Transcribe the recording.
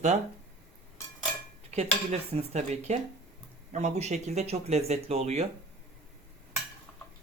Da tüketebilirsiniz tabii ki. Ama bu şekilde çok lezzetli oluyor.